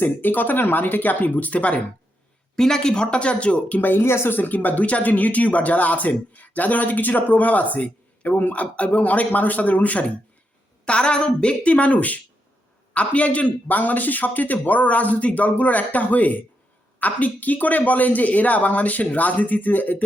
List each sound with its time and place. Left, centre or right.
0.0 s speech: left
2.6 s a woman's voice: centre
3.8 s speech: left
4.0 s speech: left
4.4 s a woman's voice: left